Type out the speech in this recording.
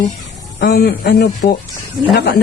Ano po,